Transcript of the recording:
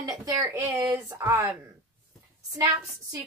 And there is snaps, so you